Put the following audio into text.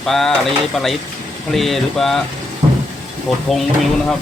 ปลาอะไรปลาไหลทะเลหรือปลา โขดคงก็ไม่รู้นะครับ